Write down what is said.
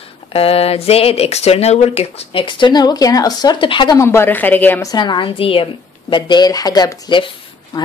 زائد external work. External work يعني أنا أثرت بحاجة من بره خارجية، مثلا عندي بدال حاجة بتلف.